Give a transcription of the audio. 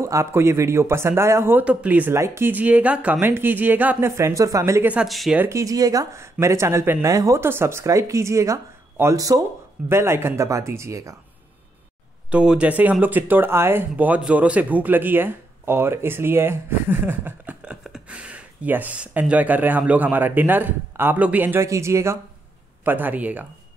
आपको ये वीडियो पसंद आया हो तो प्लीज़ लाइक कीजिएगा, कमेंट कीजिएगा, अपने फ्रेंड्स और फैमिली के साथ शेयर कीजिएगा। मेरे चैनल पर नए हो तो सब्सक्राइब कीजिएगा, also bell icon दबा दीजिएगा। तो जैसे ही हम लोग चित्तौड़ आए, बहुत ज़ोरों से भूख लगी है और इसलिए यस एंजॉय कर रहे हैं हम लोग हमारा डिनर। आप लोग भी एंजॉय कीजिएगा, पधारिएगा।